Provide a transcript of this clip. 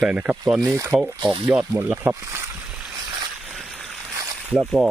แต่นะครับ ตอนนี้เขาออกยอดหมดแล้วครับ แล้วก็